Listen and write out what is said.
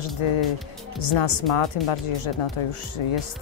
Każdy z nas ma, tym bardziej, że no to już jest